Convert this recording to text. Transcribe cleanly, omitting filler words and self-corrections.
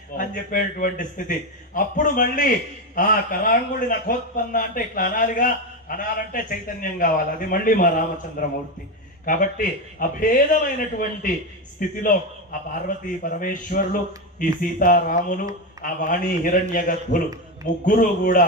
అని చెప్పేటువంటి స్థితి. అప్పుడు మళ్ళీ ఆ కరాంగుళి నఖోత్పన్న అంటే ఇట్లా అనాలిగా, అనాలంటే చైతన్యం కావాలి, అది మళ్ళీ మా రామచంద్రమూర్తి. కాబట్టి అభేదమైనటువంటి స్థితిలో ఆ పార్వతీ పరమేశ్వరులు, ఈ సీతారాములు, ఆ వాణి హిరణ్య గర్భులు ముగ్గురు కూడా.